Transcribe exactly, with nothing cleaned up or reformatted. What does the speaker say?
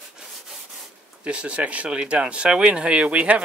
This is actually done. So in here we haven't